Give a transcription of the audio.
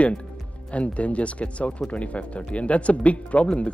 And then just gets out for 25-30. And that's a big problem.